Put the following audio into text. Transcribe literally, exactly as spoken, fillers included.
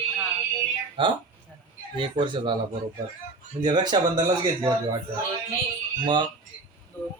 हा, एक वर्ष झाला बरोबर. म्हणजे रक्षाबंधनलाच घेतली होती वाटतं. एक नाही. मग? दोन.